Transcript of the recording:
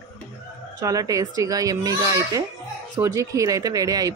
చాలా టేస్టీగా ఎమ్మీగా అయితే సోజీ ఖీర్ అయితే రెడీ అయిపోయింది.